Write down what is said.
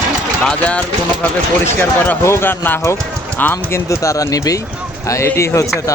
বাজার কোনোভাবে পরিষ্কার করা হোক আর না হোক, আম কিন্তু তারা নেবেই। এটি হচ্ছে।